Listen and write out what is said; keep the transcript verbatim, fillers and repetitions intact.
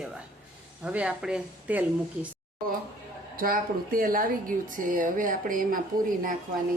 હવે આપણે તેલ મૂકીશું. જો આપણું તેલ આવી ગયું છે, હવે આપણે એમાં પૂરી નાખવાની.